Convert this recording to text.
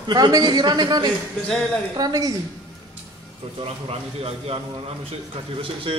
Running iki, running, running. Saya lagi. Running iki. Cocok langsung running sih lagi anu sih gak diresik sih.